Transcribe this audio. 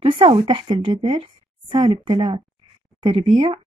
تساوي تحت الجذر سالب 3 تربيع.